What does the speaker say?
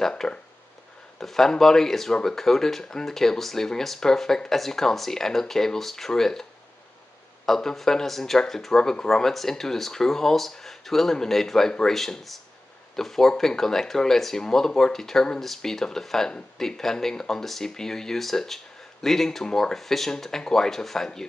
Adapter. The fan body is rubber coated and the cable sleeving is perfect as you can't see any cables through it. Alpenföhn has injected rubber grommets into the screw holes to eliminate vibrations. The 4-pin connector lets your motherboard determine the speed of the fan depending on the CPU usage, leading to more efficient and quieter fan use.